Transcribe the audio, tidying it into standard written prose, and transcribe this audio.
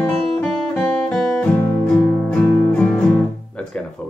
That's kind of how